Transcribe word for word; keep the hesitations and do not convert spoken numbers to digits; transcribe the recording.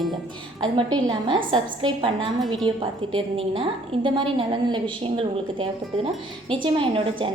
அது மட்டும் இல்லாமல் சப்ஸ்கிரைப் பண்ணாமல் வீடியோ பார்த்துட்டு இருந்தீங்கன்னா, இந்த மாதிரி நல்ல நல்ல விஷயங்கள் உங்களுக்கு தேவைப்பட்டதுன்னா நிச்சயமாக என்னோடய சேனல்.